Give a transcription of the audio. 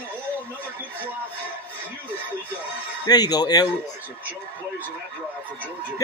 There you go, Edwards.